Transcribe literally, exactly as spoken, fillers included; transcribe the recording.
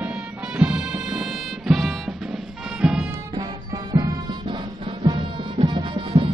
(no speech)